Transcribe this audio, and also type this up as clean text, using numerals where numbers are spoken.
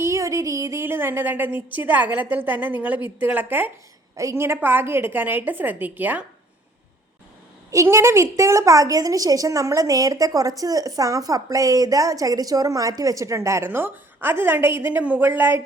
ഈ ഒരു രീതിയിൽ തന്നെ തന്നെ നിശ്ചിത അകലത്തിൽ തന്നെ നിങ്ങൾ വിത്തുകളൊക്കെ ഇങ്ങനെ പാകിയെടുക്കാനായിട്ട് ശ്രദ്ധിക്കുക. ഇങ്ങനെ വിത്തുകൾ പാകിയതിന് ശേഷം നമ്മൾ നേരത്തെ കുറച്ച് സാഫ് അപ്ലൈ ചെയ്ത ചകിരിച്ചോറ് മാറ്റി വെച്ചിട്ടുണ്ടായിരുന്നു. അത് തണ്ട് ഇതിന്റെ മുകളിലായിട്ട്.